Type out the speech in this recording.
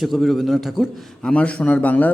বিশ্বকবি রবীন্দ্রনাথ ঠাকুর। আমার সোনার বাংলা।